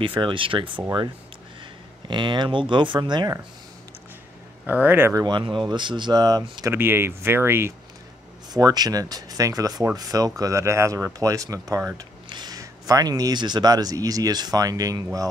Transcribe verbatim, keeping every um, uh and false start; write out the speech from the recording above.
Be fairly straightforward, and we'll go from there. All right, everyone. Well, this is uh, gonna be a very fortunate thing for the Ford Philco that it has a replacement part. Finding these is about as easy as finding, well,